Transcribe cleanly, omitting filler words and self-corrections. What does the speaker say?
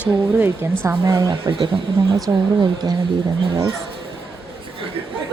ചോറ് കഴിക്കാൻ സമയമായി. അപ്പോഴത്തേക്കും ഞങ്ങൾ ചോറ് കഴിക്കാൻ വേണ്ടി ഇരുന്നു ഗൈസ്.